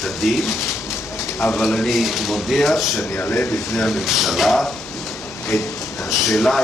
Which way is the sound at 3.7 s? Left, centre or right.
Centre.